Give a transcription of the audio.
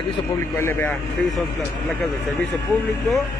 Servicio público LBA, sí, son las placas del servicio público.